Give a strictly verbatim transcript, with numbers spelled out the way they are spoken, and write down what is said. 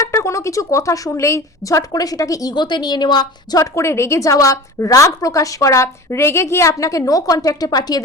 একটা কোনো কিছু কথা শুনলেই ঝট করে সেটাকে ইগোতে নিয়ে নেওয়া, ঝট করে রেগে যাওয়া, রাগ প্রকাশ করা, রেগে গিয়ে আপনাকে নো কন্ট্যাক্টে পাঠিয়ে।